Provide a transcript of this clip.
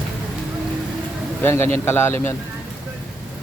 Yan, ganyan kalalim yan.